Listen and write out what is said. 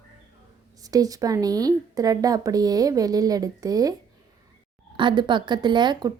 Stitch பண்ணி thread அப்படியே வெளியில் எடுத்து அது பக்கத்தில் குட்டி.